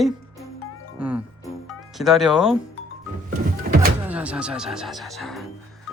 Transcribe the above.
기다려. 자자자자자자자.